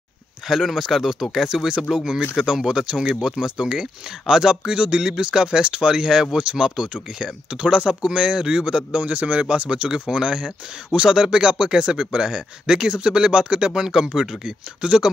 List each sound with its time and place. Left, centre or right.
0.5 s speech: centre; by 7.3 s right
7.5 s speech: right
8.9 s speech: right
9.8 s speech: right
13.7 s speech: right
14.4 s speech: right